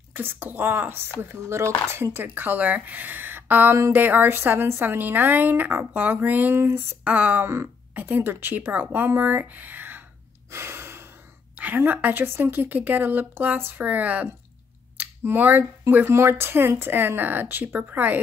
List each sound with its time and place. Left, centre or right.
0.1 s a woman's voice: right
1.2 s speech: right
2.1 s a woman's voice: right
7.2 s a woman's voice: right
10.5 s gasp: right
11.5 s a woman's voice: right
15.0 s a sound: right
16.1 s a woman's voice: right